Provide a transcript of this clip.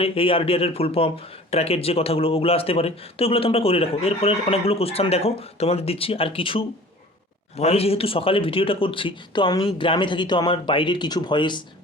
এই আরডিআর এর full form, ট্র্যাকের যে কথাগুলো ওগুলো আসতে পারে। তো এগুলো তোমরা করে রাখো। এরপরে অনেকগুলো কোশ্চেন দেখো তোমাদের দিচ্ছি। আর কিছু ভয়েস, যেহেতু সকালে ভিডিওটা করছি, তো আমি গ্রামে থাকি, তো আমার বাইরের কিছু ভয়েস।